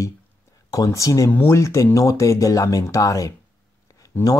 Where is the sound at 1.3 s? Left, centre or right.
Left.